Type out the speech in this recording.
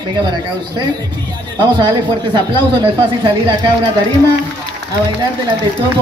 Venga para acá usted. Vamos a darle fuertes aplausos. No es fácil salir acá a una tarima a bailar delante de todo.